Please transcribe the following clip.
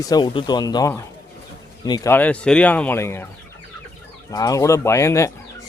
விட்டுட்டு வந்தோம். இன்னைக்கு காலையில் சரியான மழைங்க. நான் கூட பயந்தேன்.